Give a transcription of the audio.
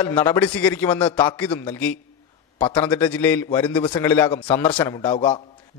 നടപടി സ്വീകരിക്കുമെന്ന് താക്കീതും നൽകി. പത്തനംതിട്ട ജില്ലയിൽ വരും ദിവസങ്ങളിലാകും സന്ദർശനമുണ്ടാവുക.